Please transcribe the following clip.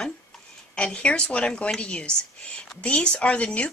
And here's what I'm going to use. These are the new